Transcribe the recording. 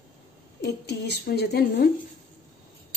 1 tea spoon जतेन Noon.